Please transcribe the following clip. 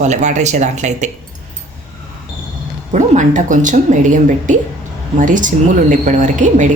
Water వేసే దాంట్లో అయితే. ఇప్పుడు మంట కొంచెం మీడియం పెట్టి, మరీ సిమ్ములు ఉండి ఇప్పటివరకు మీడియం.